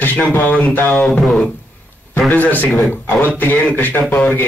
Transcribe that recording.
ಕೃಷ್ಣಪ್ಪ ಅಂತ ಒಬ್ರು ಪ್ರೊಡ್ಯೂಸರ್ ಸಿಗ್ಬೇಕು. ಅವತ್ತಿಗೆ ಏನ್ ಕೃಷ್ಣಪ್ಪ ಅವ್ರಿಗೆ.